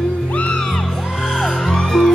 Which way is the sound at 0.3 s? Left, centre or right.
Left.